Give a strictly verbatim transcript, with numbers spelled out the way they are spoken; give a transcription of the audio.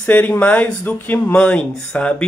Serem mais do que mães, sabe?